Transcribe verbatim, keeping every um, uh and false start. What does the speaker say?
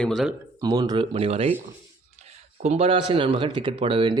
முதல் மூன்று மணி வரை. கும்பராசி நண்பர்கள் டிக்கெட் போட வேண்டிய.